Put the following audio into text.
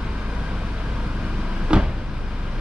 (no speech)